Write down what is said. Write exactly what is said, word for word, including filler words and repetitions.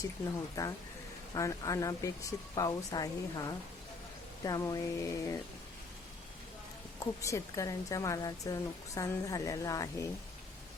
नव्हता अन अनपेक्षित पाऊस आहे हा, त्यामुळे खूप शेतकऱ्यांच्या मालाचं नुकसान झालेलं आहे.